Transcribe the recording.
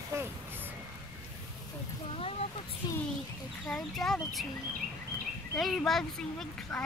Thanks. They climb up a tree, they climb down a tree. Ladybugs even climb.